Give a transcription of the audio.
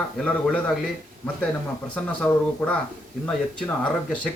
ಎಲ್ಲರಿಗೂ ಒಳ್ಳೇದಾಗಲಿ. ಮತ್ತು ನಮ್ಮ ಪ್ರಸನ್ನ ಸರ್ ಅವ್ರಿಗೂ ಕೂಡ ಇನ್ನೂ ಹೆಚ್ಚಿನ ಆರೋಗ್ಯ ಶಕ್ತಿ.